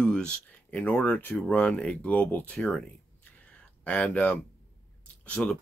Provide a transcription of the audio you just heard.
Use in order to run a global tyranny. And so the